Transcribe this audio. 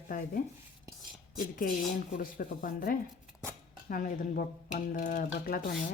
ಇದೆ. ಇದಕ್ಕೆ ಏನು ಕುಡಿಸ್ಬೇಕಪ್ಪ ಅಂದರೆ, ನಾನು ಇದನ್ನು ಒಂದು ಬಟ್ಲ ತೊಗೊಂಡೆ.